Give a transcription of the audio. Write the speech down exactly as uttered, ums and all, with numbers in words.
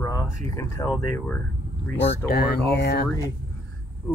Rough. You can tell they were restored, all yeah. three.